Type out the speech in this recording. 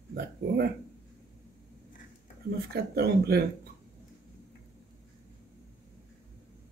Da cor, pra não ficar tão branco.